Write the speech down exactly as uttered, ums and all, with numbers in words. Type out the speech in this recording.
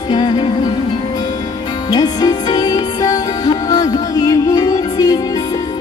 也是此生可以无尽。